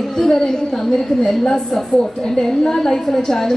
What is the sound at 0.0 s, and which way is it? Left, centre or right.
A woman's voice, centre.